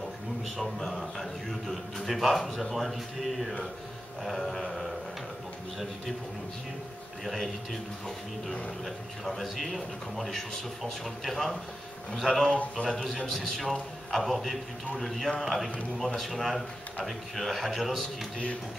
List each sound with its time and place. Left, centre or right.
0.6 s a man's voice: centre
7.2 s a man's voice: centre
8.8 s a man's voice: centre
12.8 s a man's voice: left
13.3 s a man's voice: centre